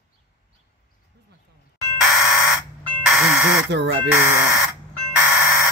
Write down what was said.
Where's my phone? Don't throw a rabbit.